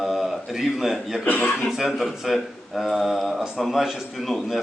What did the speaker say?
Рівне як обласний центр — це основна частина, ну, не.